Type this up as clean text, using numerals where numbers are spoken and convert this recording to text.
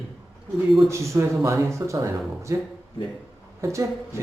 우리 이거 지수에서 많이 했었잖아, 이런 거. 그지? 네. 했지?